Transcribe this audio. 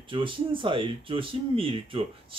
신사일주, 신미일주,